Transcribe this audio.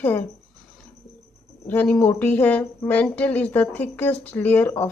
है, यानी मोटी है। Mantle is the thickest layer of